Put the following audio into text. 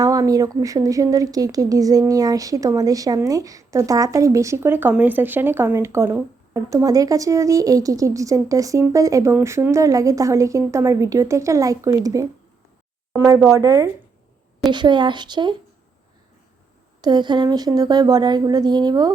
আমি এরকম সুন্দর সুন্দর কেকের ডিজাইন নিয়ে আসি তোমাদের সামনে, তো তাড়াতাড়ি বেশি করে কমেন্ট সেকশানে কমেন্ট করো। আর তোমাদের কাছে যদি এই কেকের ডিজাইনটা সিম্পল এবং সুন্দর লাগে তাহলে কিন্তু আমার ভিডিওতে একটা লাইক করে দিবে। আমার বর্ডার শেষ হয়ে আসছে, তো এখানে আমি সুন্দর করে বর্ডারগুলো দিয়ে নিব।